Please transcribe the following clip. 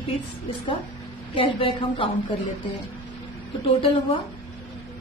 Rupees इसका cashback हम count कर लेते हैं। तो टोटल हुआ।